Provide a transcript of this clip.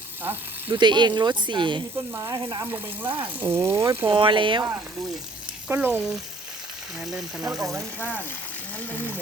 ฮะ ดูตัวเองรถสิ ตรงกลางไม่มีต้นไม้ให้น้ำลงไปข้างล่าง โอ้ยพอแล้ว ข้างดูดิ ก็ลงนะเริ่มทะเลาะกันแล้ว ให้มันออกด้านข้างงั้นไม่มี